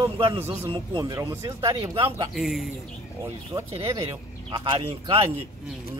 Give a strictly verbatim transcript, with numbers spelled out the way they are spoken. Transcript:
Mbwa nizo zimukuumira omusizi tariibwa mbwa. Eh. Oize okireebereho ahari nkanye.